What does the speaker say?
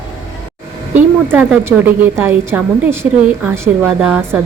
ಈ ಮುದ್ದಾದ ಜೋಡಿಗೆ ತಾಯಿ ಚಾಮುಂಡೇಶ್ವರಿ ಆಶೀರ್ವಾದ ಸದಾ.